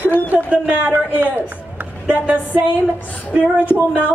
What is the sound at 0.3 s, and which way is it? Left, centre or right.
A man's voice, right.